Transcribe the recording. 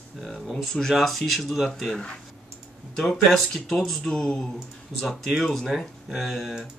Vamos sujar a ficha do Datena. Então eu peço que todos os ateus, né,